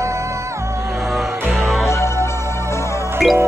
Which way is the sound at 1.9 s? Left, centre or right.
Left.